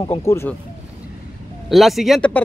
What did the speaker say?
Concursos. La siguiente